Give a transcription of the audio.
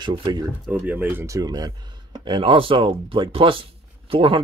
Figure. It would be amazing too, man. And also, like, plus 400.